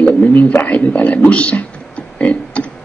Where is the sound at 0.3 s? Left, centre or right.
Left.